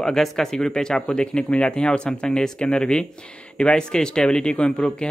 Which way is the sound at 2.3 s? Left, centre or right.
Centre.